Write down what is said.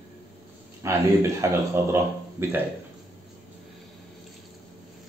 عليه بالحاجة الخضراء بتاعتنا.